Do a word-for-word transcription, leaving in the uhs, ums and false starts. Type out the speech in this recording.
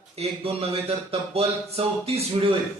एक दोन नव्हे तर तब्बल चौतीस व्हिडिओ आहेत.